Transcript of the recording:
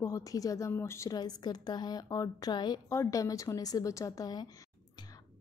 बहुत ही ज़्यादा मॉइस्चराइज़ करता है और ड्राई और डैमेज होने से बचाता है।